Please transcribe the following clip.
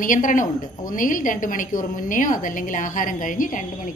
നിയന്ത്രണമുണ്ട്. ഒന്നുകിൽ 2 മണിക്കൂർ മുന്നെയോ അതല്ലെങ്കിൽ ആഹാരം കഴിഞ്ഞ് 2 മണിക്കൂർ.